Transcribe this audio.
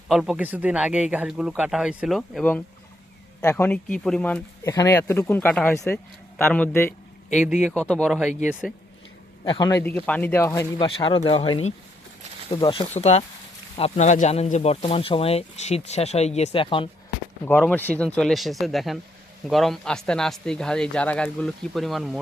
অল্প কিছুদিন আগে এই ঘাসগুলো কাটা হয়েছিল এবং এখনই কি পরিমাণ এখানে এতটুকুন কাটা হয়েছে, তার মধ্যে এইদিকে কত বড় হয়ে গিয়েছে। এখনও এইদিকে পানি দেওয়া হয়নি বা সারও দেওয়া হয়নি। তো দর্শক শ্রোতা, আপনারা জানেন যে বর্তমান সময়ে শীত শেষ হয়ে গিয়েছে, এখন গরমের সিজন চলে এসেছে। দেখেন গরম আসতে না আসতেই এই জারা গাছগুলো কি পরিমাণ।